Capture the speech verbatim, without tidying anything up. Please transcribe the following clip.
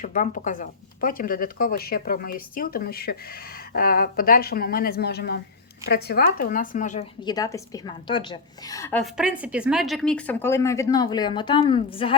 Щоб вам показати. Потім додатково ще промию стіл, тому що е, в подальшому ми не зможемо працювати, у нас може в'їдатись пігмент. Отже, е, в принципі, з Magic Mix, коли ми відновлюємо, там взагалі.